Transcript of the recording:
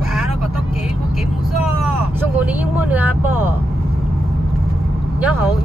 À nó có tao kế có kế mù so. Trong cô này mua nữa bỏ. Nhớ hậu.